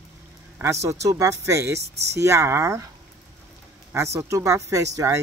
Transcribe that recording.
As October 1st, yeah. As October 1st, you are.